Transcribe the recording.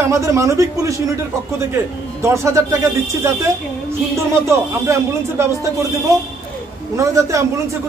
আমাদের মানবিক পুলিশ ইউনিটের পক্ষ থেকে 10,000 টাকা দিচ্ছি, যাতে সুন্দর মতো আমরা অ্যাম্বুলেন্সের ব্যবস্থা করে দেব, ওনারা যাতে অ্যাম্বুলেন্সে।